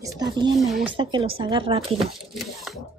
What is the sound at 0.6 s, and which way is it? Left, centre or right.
Speech, centre.